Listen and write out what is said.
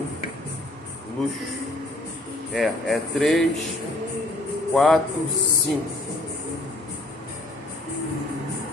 Luxo. É 3, 4, 5.